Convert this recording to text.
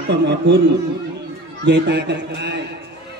សូមអរគុណ យាយតាក៏សប្បាយ។